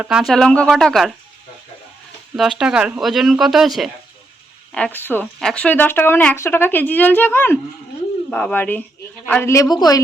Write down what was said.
কাঁচা লঙ্কা ক টাকার? 10 টাকার। ওজন কত আছে? 100। 100 10 টাকা, মানে 100 টাকা কেজি চলছে এখন। বাবারে। আর লেবু কই?